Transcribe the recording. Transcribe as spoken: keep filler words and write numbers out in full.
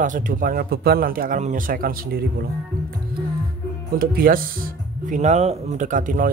Langsung diumpankan beban, nanti akan menyesuaikan sendiri bolo. Untuk bias final mendekati nol.